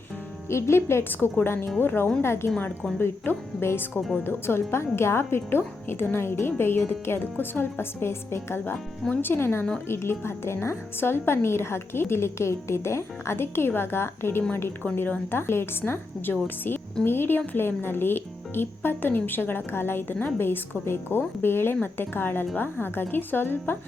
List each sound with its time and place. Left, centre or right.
0.5 s a woman's voice: left
1.8 s speech: left
2.2 s a woman's voice: left
8.6 s a woman's voice: left